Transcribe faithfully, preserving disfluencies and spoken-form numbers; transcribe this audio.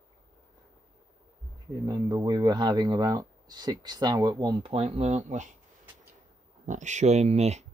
If you remember, we were having about six thou at one point, weren't we? That's showing me.